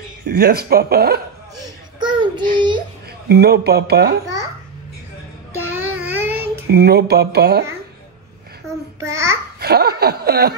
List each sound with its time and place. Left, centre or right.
0.2 s speech: right
1.6 s babbling: centre
3.3 s speech: right
5.6 s a sound: centre
6.7 s speech: right
8.6 s babbling: centre
9.6 s a sound: right